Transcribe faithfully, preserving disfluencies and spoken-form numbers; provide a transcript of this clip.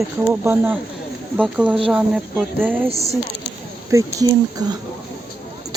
Кабана, баклажани по десять, пекінка.